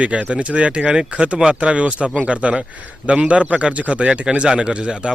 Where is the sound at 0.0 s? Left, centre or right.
Right.